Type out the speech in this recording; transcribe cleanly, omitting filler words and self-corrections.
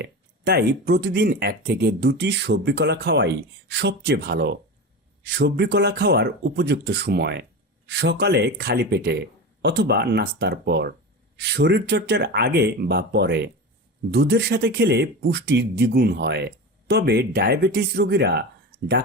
তাই প্রতিদিন 1 থেকে 2টি সবরি কলা খাওয়াই সবচেয়ে ভালো। সবরি কলা খাওয়ার উপযুক্ত সময় সকালে খালি পেটে অথবা নাস্তার পর, শরীরচর্চার আগে বা পরে। দুধের সাথে খেলে পুষ্টির দ্বিগুণ হয়। তবে ডায়াবেটিস রোগীরা।